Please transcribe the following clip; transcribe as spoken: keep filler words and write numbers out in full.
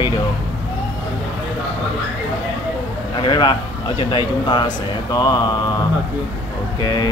Được. Ăn đi mấy ba. Ở trên đây chúng ta sẽ có uh, ok.